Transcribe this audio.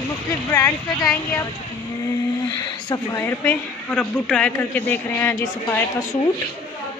मुख्तलिफ ब्रांड्स पे जाएंगे अब। सफ़ायर पे, और अब्बू ट्राई करके देख रहे हैं जी सफ़ायर का सूट।